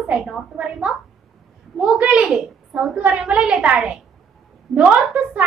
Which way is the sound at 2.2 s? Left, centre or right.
Centre.